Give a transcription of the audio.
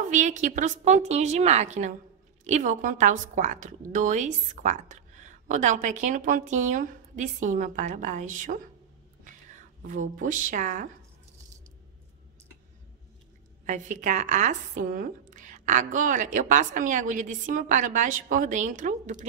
Vou vir aqui para os pontinhos de máquina e vou contar os 4. 2, 4. Vou dar um pequeno pontinho de cima para baixo. Vou puxar. Vai ficar assim. Agora, eu passo a minha agulha de cima para baixo por dentro do